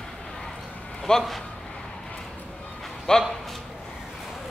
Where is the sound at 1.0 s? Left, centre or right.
Centre.